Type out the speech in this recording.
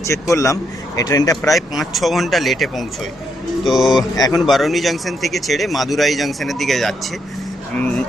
Check করলাম, এই ট্রেনটা প্রায় 5-6 ঘন্টা লেটে পৌঁছয়। তো এখন বারৌনি জাংশন থেকে ছেড়ে মাদুরাই জাংশনের দিকে যাচ্ছে।